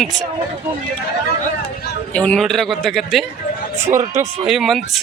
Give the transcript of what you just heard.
ಇವ್ ನೋಡ್ರೆ ಗೊತ್ತಾಗತ್ತೆ, 4 to 5 months.